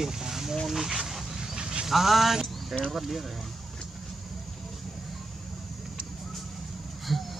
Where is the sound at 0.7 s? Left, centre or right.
Centre.